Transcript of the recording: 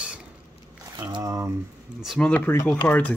Some other pretty cool cards. I